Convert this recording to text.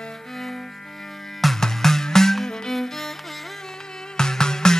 (no speech)